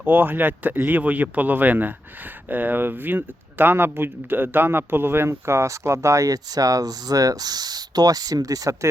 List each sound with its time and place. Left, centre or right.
0.0 s speech: right